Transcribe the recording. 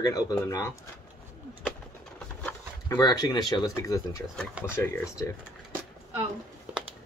We're gonna open them now. And we're actually gonna show this because it's interesting. We'll show yours too. Oh.